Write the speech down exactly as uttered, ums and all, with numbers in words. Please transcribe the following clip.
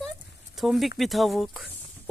Tombik bir tavuk.